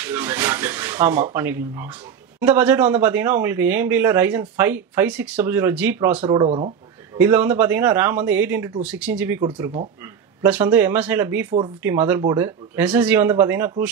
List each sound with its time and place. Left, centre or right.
0.0 s speech: centre
6.4 s speech: right
7.2 s speech: centre